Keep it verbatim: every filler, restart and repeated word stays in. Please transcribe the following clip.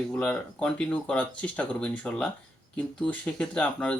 Regular continue করার চেষ্টা করবো ইনশাল্লাহ। কিন্তু সেক্ষেত্রে আপনারা।